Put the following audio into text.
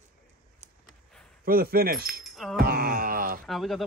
For the finish. We got the